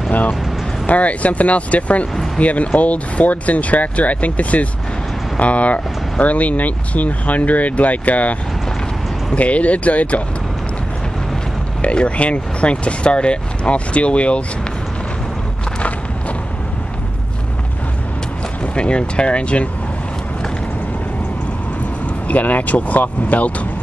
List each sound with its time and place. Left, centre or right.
0.8 s speech: left
11.8 s speech: left
18.8 s speech: left
22.3 s speech: left